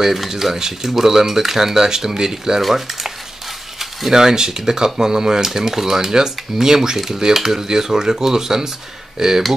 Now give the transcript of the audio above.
Koyabileceğiz aynı şekilde. Buralarında kendi açtığım delikler var. Yine aynı şekilde katmanlama yöntemi kullanacağız. Niye bu şekilde yapıyoruz diye soracak olursanız bu